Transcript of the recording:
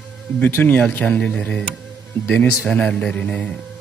Bütün yelkenlileri, deniz fenerlerini,